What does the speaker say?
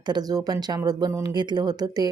तर जो पंचामृत बनवून घेतलं होतं ते.